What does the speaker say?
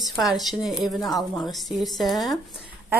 Sifarişini evinə almaq istəyirsə,